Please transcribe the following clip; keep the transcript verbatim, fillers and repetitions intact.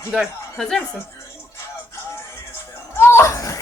Dur. Hazır mısın?